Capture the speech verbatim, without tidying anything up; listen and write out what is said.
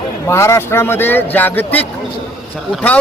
महाराष्ट्रामध्ये जागतिक उठाव.